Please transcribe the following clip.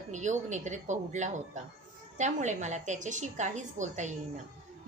योगनिद्रेत पहुडला होता. त्यामुळे मला त्याच्याशी काहीच बोलता येईना.